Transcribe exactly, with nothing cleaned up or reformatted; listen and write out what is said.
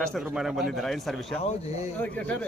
ಶಾಸಕರು ಮನೆಗೆ ಬಂದಿದ್ದೀರಾ, ಏನು ಸರ್ ವಿಷಯ?